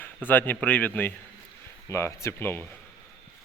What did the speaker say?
Задніпривідний на ціпному.